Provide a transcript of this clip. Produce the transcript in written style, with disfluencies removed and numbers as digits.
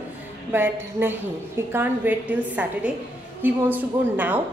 But नहीं, he can't wait till Saturday, he wants to go now.